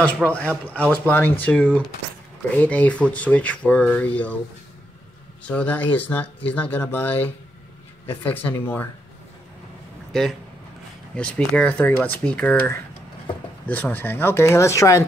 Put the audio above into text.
I was planning to create a Footswitch for Rio, so that he's not gonna buy effects anymore. Okay, your speaker, 30-watt speaker. This one's hanging. Okay, let's try and